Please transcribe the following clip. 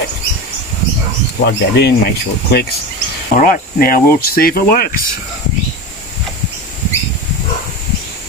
Plug that in, make sure it clicks. All right, now we'll see if it works.